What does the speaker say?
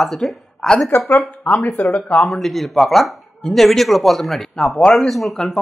பார்த்துட்டு அதுக்கப்புறம் ஆம்பிளிஃபையரோட common detail பார்க்கலாம். இந்த வீடியோக்குள்ள போகிறதுக்கு முன்னாடி நான் போகிற வீடியோஸ் உங்களுக்கு கன்ஃபார்ம்.